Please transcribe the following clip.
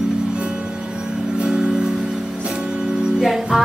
Dan